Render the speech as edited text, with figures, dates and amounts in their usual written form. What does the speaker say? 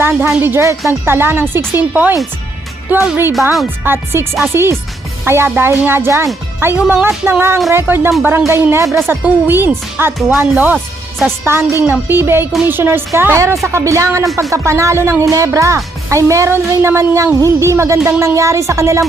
Handy Jerk nagtala ng 16 points, 12 rebounds at 6 assists. Kaya dahil nga dyan, ay umangat na nga ang record ng Barangay Ginebra sa 2 wins at 1 loss sa standing ng PBA Commissioner's Cup. Pero sa kabilangan ng pagkapanalo ng Ginebra, ay meron rin naman ngang hindi magandang nangyari sa kanilang